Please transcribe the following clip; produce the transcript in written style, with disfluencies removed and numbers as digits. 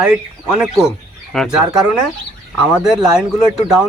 Height অনেক কম, যার কারণে আমাদের লাইনগুলো একটু ডাউন।